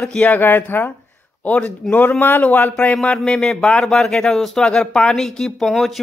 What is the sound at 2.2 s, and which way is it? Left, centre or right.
Speech, left.